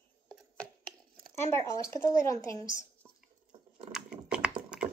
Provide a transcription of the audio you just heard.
Remember, always put the lid on things.